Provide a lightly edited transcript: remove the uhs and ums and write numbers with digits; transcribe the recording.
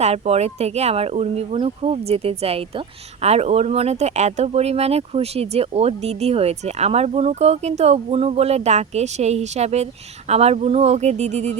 তারপরের থেকে আমার উর্মি বুনু খুব যেতে চাইতো। আর ওর মনে তো এত পরিমাণে খুশি যে ও দিদি হয়েছে। আমার বুনুকেও কিন্তু ও বুনু বলে ডাকে, সেই হিসাবে আমার বুনু ওকে দিদি দিদি।